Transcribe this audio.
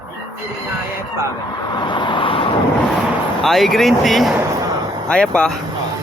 Air green tea. Air apa?